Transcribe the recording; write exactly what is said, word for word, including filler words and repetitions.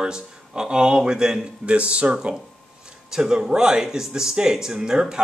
Are all within this circle. To the right is the states and their power.